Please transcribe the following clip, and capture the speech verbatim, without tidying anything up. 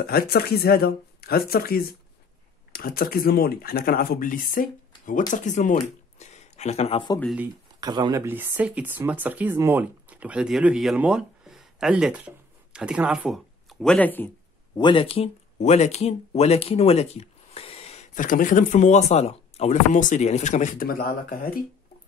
هذا التركيز هذا هذا التركيز هذا التركيز المولي، حنا كنعرفوا باللي C هو التركيز المولي. حنا كنعرفوا باللي قراونا باللي C كيتسمى تركيز مولي، الوحدة ديالو هي المول على اللتر، هذه كنعرفوها. ولكن ولكن ولكن ولكن ولكن فاش كنبغي نخدم في المواصلة اولا في الموصليه، يعني فاش كنبغي نخدم هذه العلاقة هذه.